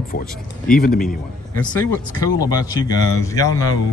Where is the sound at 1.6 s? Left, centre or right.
Centre.